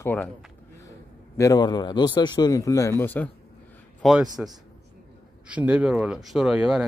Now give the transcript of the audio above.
Chiqaveradi. Berib yuboraveradi. Do'stlar, 3-4 ming pullar ham bo'lsa, foizsiz. Shunday berib yuboradi. 3-4 oyga variant.